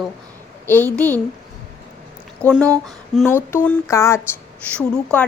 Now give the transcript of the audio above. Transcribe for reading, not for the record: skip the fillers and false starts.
এই দিন কোনো নতুন কাজ শুরু করা।